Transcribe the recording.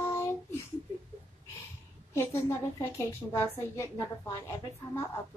Hit the notification bell so you get notified every time I upload.